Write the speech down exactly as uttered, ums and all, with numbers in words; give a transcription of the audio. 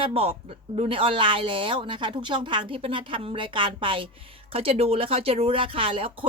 บอกดูในออนไลน์แล้วนะคะ ทุกช่องทางที่ป้านาทำรายการไป เขาจะดูแล้วเขาจะรู้ราคาแล้วคน